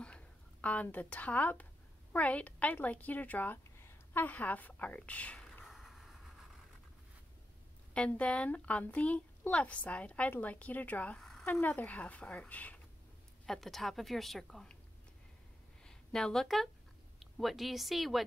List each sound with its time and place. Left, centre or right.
0.0 s a sound: left
0.9 s a woman's voice: left
3.7 s a woman's voice: left
5.7 s vehicle: centre
8.2 s a woman's voice: centre
11.1 s a sound: centre
11.6 s a woman's voice: left
13.5 s a woman's voice: centre
15.8 s a sound: centre
17.2 s speech: centre